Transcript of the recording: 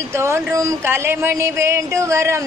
தோன்றும் கலைமணி வேண்டுவரம்.